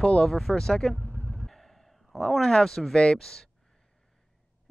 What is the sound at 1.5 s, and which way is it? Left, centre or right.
Speech, centre.